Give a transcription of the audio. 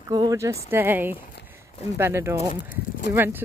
Gorgeous day in Benidorm. We rented